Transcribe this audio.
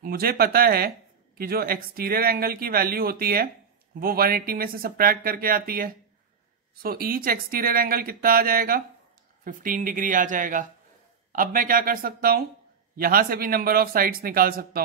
मुझे पता है कि जो एक्सटीरियर एंगल की वैल्यू होती है वो 180 में से सब्ट्रैक्ट करके आती है। So each exterior angle कितना आ जाएगा, 15 डिग्री आ जाएगा। अब मैं क्या कर सकता हूं, यहां से भी number of sides निकाल सकता हूं।